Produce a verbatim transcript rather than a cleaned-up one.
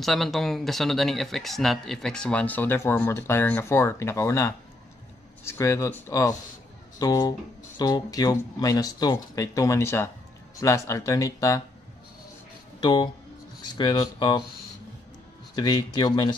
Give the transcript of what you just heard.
Sa man tong gasunod aning f x naught, f x one, so therefore multiplier nga four pinakauna. Square root of two, two cube minus two, kay two man ni siya, plus alternate ta two square root of three cube minus.